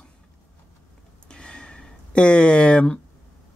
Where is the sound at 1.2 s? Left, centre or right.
Centre.